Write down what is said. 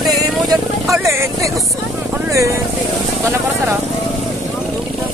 Mo dyan. Alente, alente. Kana para sara.